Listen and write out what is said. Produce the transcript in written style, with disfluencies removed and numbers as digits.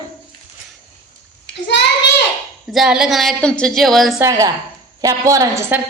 झालं का नाही तुमचं जेवण सांगा. ह्या पोरांच्या सारखं.